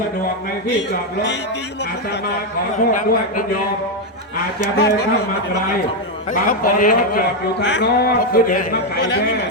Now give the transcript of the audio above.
ะดวกในที่จอดรถอาตมาขอโทษด้วยคุณโยม อาจจะเดินเข้ามาไกลบางคนรถจอดอยู่ทางโน้นคือเดินมาไกลแท้